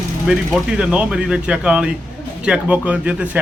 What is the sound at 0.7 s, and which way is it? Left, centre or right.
A man's voice, centre.